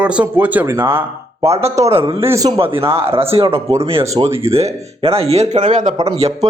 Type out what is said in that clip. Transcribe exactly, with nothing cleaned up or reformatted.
வருஷம் போச்சு அப்படின்னா படத்தோட ரிலீஸும் பார்த்தீங்கன்னா ரசிகரோட பொறுமையை சோதிக்குது. ஏன்னா ஏற்கனவே அந்த படம் எப்போ